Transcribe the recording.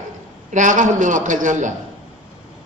Raaga sẽn me wã ka zãn la.